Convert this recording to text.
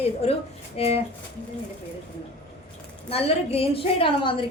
ഒരു ഇതിന്റെ പേര് നല്ലൊരു ഗ്രീൻ ഷെയ്ഡാണ് വന്നിരിക്കുന്നത്.